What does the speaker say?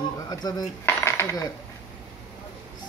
啊，这边这个。